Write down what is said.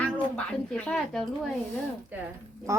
เพิ่นสิพาเจ้ารวยเด้อ จ้ะ